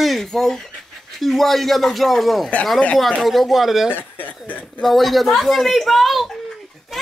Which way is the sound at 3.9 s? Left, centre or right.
Left.